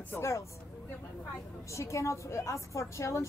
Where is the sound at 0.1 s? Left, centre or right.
Left.